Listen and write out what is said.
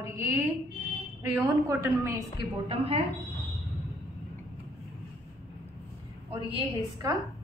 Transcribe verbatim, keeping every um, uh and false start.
और ये rayon cotton में इसकी बॉटम है और ये है इसका।